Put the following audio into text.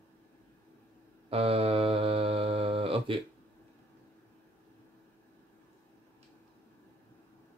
Ok.